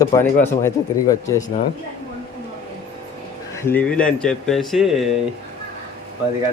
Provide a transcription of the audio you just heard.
పని కోసం అయితే తిరిగి వచ్చేసిన. లివిల్ అని చెప్పేసి 10.